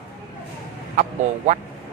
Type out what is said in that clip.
Apple Watch.